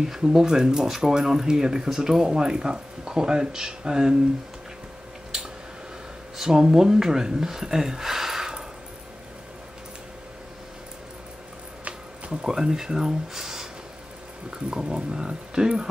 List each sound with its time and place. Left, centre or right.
0.0 s speech: centre
6.3 s speech: centre
12.3 s speech: centre
14.7 s speech: right